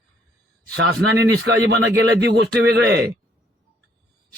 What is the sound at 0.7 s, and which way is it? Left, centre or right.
Speech, right.